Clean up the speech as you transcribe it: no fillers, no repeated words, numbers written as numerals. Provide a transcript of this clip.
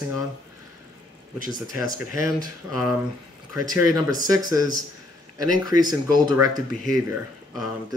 On, which is the task at hand. Criteria number 6 is an increase in goal-directed behavior.